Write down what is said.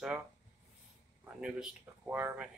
Out. My newest acquirement.